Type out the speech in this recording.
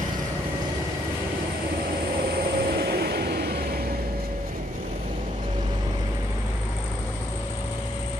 (no speech)